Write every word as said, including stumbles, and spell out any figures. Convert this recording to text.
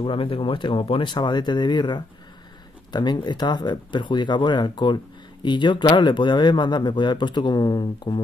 Seguramente como este, como pone Sabadete de birra, también estaba perjudicado por el alcohol. Y yo, claro, le podía haber mandado, me podía haber puesto como un, como